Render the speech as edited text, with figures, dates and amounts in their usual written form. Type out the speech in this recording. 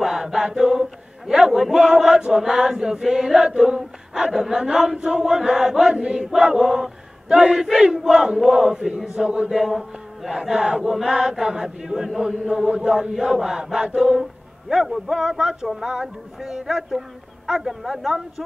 Wa bato ye wo bo wa choma ndu fi le tum aga ma nom tu wo ma bo ni kwa wo do fi mbong wo fi nzogo de ga wo ma kama bi wo no no wo dom yo wa bato. Ye wo bo kwa choma ndu fi le tum aga ma nom tu.